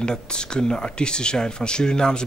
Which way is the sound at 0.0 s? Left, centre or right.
Left.